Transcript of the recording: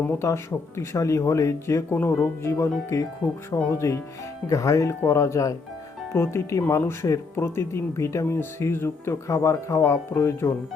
ক্ষমতা শক্তিশালী হলে যে কোনো রোগ জীবাণুকে খুব সহজেই ঘায়েল করা যায়। প্রতিটি মানুষের প্রতিদিন ভিটামিন সি যুক্ত খাবার খাওয়া প্রয়োজন।